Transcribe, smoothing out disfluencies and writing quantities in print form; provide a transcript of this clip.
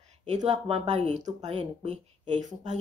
Èyí tó wá pa máa bá rí, èyí tó parí ẹ̀ ni pé ìfúnpá.